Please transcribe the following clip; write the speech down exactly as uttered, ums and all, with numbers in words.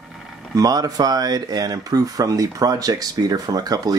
Modified and improved from the Project Speeder from a couple of